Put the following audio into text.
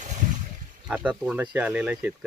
आता तोंडाशी आलेला आहे शेतकरी.